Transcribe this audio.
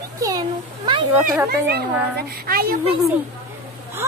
Pequeno, mas E você já tem é uma. Rosa. Aí eu pensei,